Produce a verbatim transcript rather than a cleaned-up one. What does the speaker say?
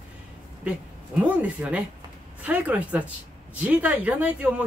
で、思うんですよね。左翼の人たち、自衛隊いらないと思う。